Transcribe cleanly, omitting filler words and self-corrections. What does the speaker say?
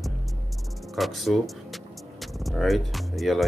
Cock soup. Alright, yellow.